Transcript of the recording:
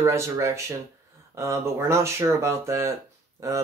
Resurrection, but we're not sure about that.